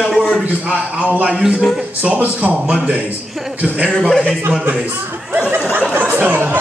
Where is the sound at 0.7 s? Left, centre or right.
Right.